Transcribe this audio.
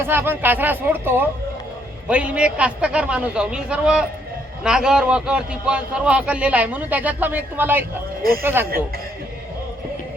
जसं आपण कासरा सोडतो बैल, मी एक कास्तकार माणूस आहो. मी सर्व नागर वकर तिपन सर्व हकललेलं आहे, म्हणून त्याच्यातला मी एक तुम्हाला एक गोष्ट सांगतो.